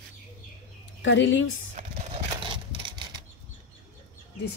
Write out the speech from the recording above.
Curry leaves. This